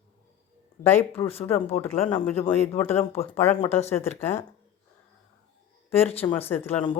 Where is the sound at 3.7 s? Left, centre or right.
Left.